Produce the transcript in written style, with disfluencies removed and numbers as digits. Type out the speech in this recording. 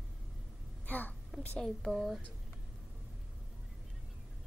Oh, I'm so bored.